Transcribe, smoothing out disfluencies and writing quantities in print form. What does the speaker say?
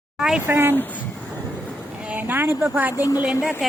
Hi friends, நான் இப்போ பார்த்தீங்களா.